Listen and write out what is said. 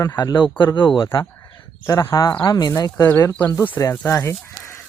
हा लवकर गहू होता, तर हा आम्ही नाही करेल, पण दुसऱ्यांचा आहे.